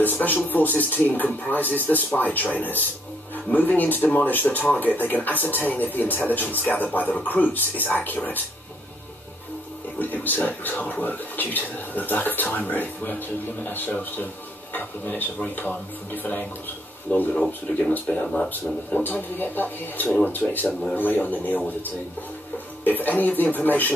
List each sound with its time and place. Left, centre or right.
0.0 s speech: left
9.9 s speech: left
18.2 s speech: centre
18.5 s speech: left
22.8 s speech: left